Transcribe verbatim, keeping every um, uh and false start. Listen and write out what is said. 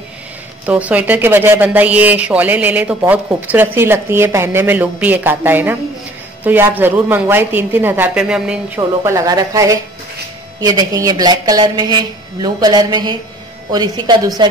तो स्वेटर के बजाय बंदा ये शॉलें ले ले तो बहुत खूबसूरत सी लगती है, पहनने में लुक भी एक आता है ना। तो ये आप ज़रूर मंगवाएं। तीन तीन हज़ार रुपये में हमने इन शॉलों का लगा रखा है। ये देखें, ये ब्लैक कलर में है, ब्लू कलर में है और इसी का दूसरा।